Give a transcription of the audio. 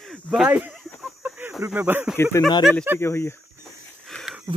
भाई रुक मैं कितना रियलिस्टिक है भैया।